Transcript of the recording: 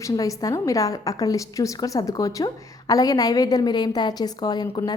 ఇస్తాను, మీరు అక్కడ లిస్ట్ చూసి కూడా సర్దుకోవచ్చు. అలాగే నైవేద్యాలు మీరు ఏం తయారు చేసుకోవాలి అనుకున్నారు.